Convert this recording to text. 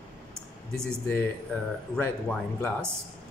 This is the red wine glass.